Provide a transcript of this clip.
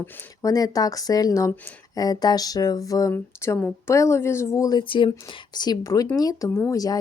Вони так сильно теж в цьому пилові з вулиці, всі брудні, тому я